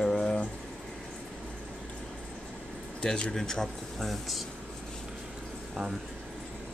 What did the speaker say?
Desert and tropical plants.